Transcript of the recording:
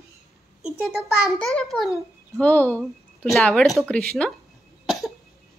इथे तो पांढरा पोनी. हो, तुला आवडतो कृष्ण?